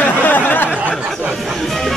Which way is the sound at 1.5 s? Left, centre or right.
Centre.